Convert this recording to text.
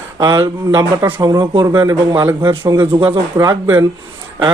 নাম্বারটা সংগ্রহ করবেন এবং মালিক ভাইয়ের সঙ্গে যোগাযোগ রাখবেন।